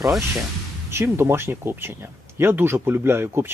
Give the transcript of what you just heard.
Краще, чим домашнє копчення. Я дуже полюбляю копчення.